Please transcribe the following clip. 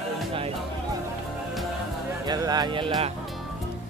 Inside. Yalla, yalla.